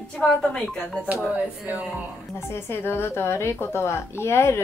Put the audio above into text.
一番頭いいからね、多分。そうですよ。みんな正々堂々と悪いことは言い合える。